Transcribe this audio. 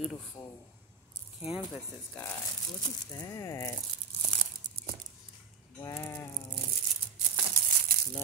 Beautiful canvases, guys. Look at that. Wow.